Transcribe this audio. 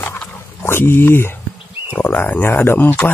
Wih, rodanya ada 4.